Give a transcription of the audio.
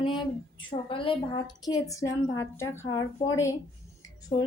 সকালে ভাত খেয়েছিলাম, ভাতটা খাওয়ার পরে শরীর।